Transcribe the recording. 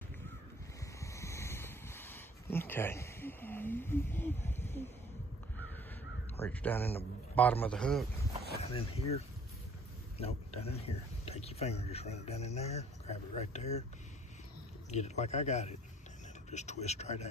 Okay. Reach down in the bottom of the hook, down in here. Nope, down in here. Take your finger, just run it down in there, grab it right there, get it like I got it, and it'll just twist right out.